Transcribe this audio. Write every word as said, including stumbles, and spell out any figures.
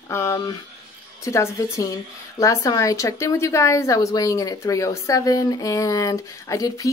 Um, two thousand fifteen. Last time I checked in with you guys, I was weighing in at three oh seven, and I did peak.